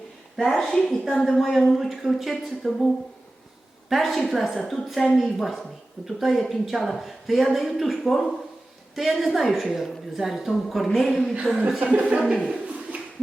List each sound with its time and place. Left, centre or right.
0.3 s speech: centre
11.8 s speech: right